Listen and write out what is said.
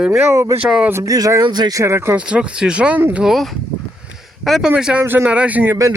Miało być o zbliżającej się rekonstrukcji rządu, ale pomyślałem, że na razie nie będę.